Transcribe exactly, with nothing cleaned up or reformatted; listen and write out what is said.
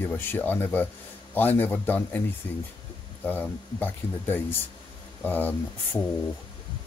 Give a shit. I never, I never done anything um, back in the days um, for.